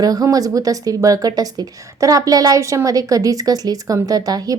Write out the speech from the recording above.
ग्रह मजबूत असतील, बळकट असतील तर आपल्याला आयुष्यामध्ये कधीच कसलीच कमतरता ही.